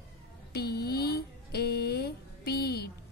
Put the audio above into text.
T A P.